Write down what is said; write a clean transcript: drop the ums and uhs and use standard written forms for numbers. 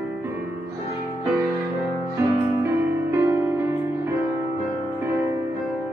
(no speech)